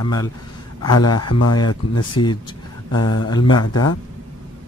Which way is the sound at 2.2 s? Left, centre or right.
Left.